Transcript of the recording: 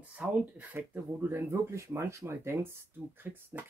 Soundeffekte, wo du dann wirklich manchmal denkst, du kriegst eine